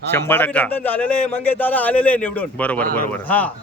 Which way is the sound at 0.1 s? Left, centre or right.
Centre.